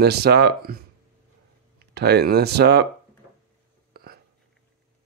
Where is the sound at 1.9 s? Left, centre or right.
Right.